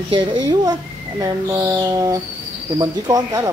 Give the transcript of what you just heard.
Xe nó yếu á anh em, thì mình chỉ có cái là.